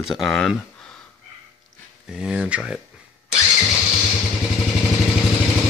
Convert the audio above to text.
On and try it.